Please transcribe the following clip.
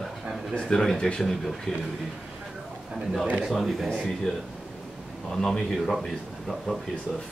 Steroid injection will be okay already. Now this one you can see here. Normally he rub his.